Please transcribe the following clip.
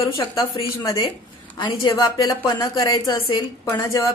करू शकता फ्रीजमध्ये. आणि जेव्हा आपल्याला पन्ह करायचं असेल, पन्ह जेव्हा